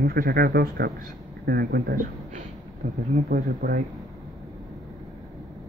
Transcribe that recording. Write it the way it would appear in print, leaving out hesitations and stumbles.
Tenemos que sacar dos cables, hay que tener en cuenta eso. Entonces uno puede ser por ahí.